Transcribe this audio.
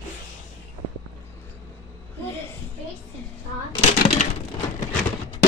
What is space?